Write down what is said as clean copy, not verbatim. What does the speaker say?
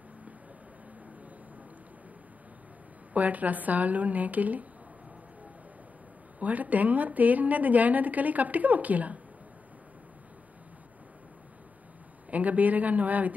ඔයාට රස්සාවල් ඕනේ නෑ කෙල්ලේ. ඔයාට දැන්වත් තේරෙන්නේ නැද්ද ජයනාද කළේ කපටිකමක් කියලා? ඇඟ බේරගන්න ඔයා.